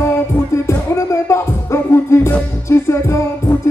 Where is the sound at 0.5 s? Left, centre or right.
Left.